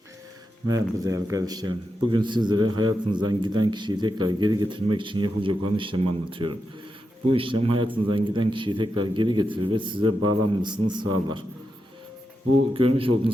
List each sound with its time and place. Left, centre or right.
0.7 s a man's voice: centre
12.7 s a man's voice: right